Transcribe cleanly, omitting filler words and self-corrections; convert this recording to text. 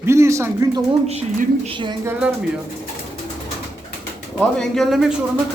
Bir insan günde 10 kişi, 20 kişiyi engeller mi ya? Abi engellemek zorunda.